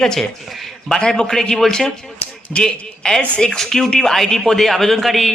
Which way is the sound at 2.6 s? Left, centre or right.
Centre.